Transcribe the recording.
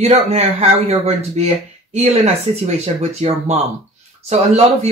You don't know how you're going to be healing a situation with your mom. So a lot of you.